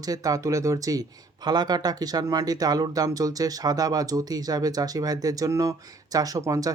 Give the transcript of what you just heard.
তা তুলে ধরছি। ফালাকাটা কিষাণ মান্ডিতে আলুর দাম চলছে সাদা বা জ্যোতি হিসাবে চাষি ভাইদের জন্য 450।